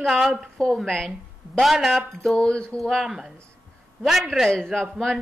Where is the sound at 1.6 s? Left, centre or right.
Centre.